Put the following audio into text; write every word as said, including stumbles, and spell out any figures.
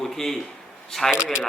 ที่ใช้เวลา